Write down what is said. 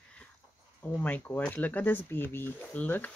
Oh my gosh, look at this baby. Look